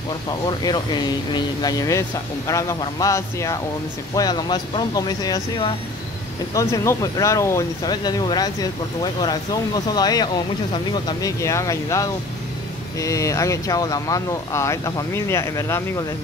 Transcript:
Por favor, quiero que la lleves a comprar a la farmacia o donde se pueda, lo más pronto, me dice ella así, va. Entonces, no, pues claro, Elizabeth, le digo gracias por tu buen corazón, no solo a ella, como a muchos amigos también que han ayudado, que han echado la mano a esta familia. En verdad, amigos, les